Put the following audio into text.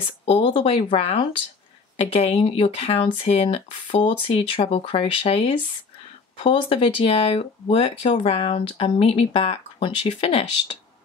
All the way round, again, you're counting 40 treble crochets. Pause the video, work your round, and meet me back once you've finished.